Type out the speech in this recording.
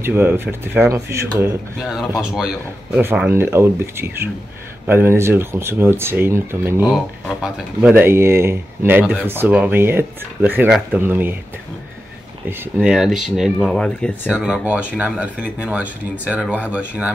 بقى في ارتفاع، مفيش. يعني رفع شوية آه. رفع عن الأول بكتير. بعد ما نزل ال 590 و 80 آه رفع تاني. بدأ نعد في بدأ يرفع. السبعميات، داخلين على التمنميات. معلش نعيد مع بعض كده. سعر ال 24 عامل 2022، سعر ال 21 عامل.